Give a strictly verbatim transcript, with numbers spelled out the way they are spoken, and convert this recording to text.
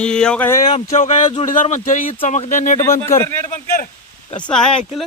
हे बघा, हे आमच्या काय जोडीदार म्हणते, ही चमकद्या नेट बंद कर. नेट बंद कर. कसं आहे ऐकलं?